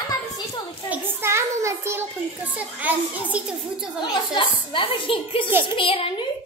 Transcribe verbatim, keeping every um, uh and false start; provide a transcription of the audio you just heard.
Ik sta momenteel op een kussen en je ziet de voeten van mijn zus. We hebben geen kussens meer aan nu.